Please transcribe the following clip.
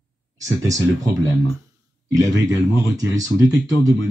C'était ça le problème. Il avait également retiré son détecteur de monnaie.